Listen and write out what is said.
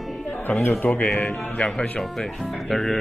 可能就多给2块小费，但是。